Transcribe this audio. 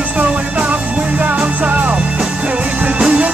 Snowy mountains way down south. Take me to your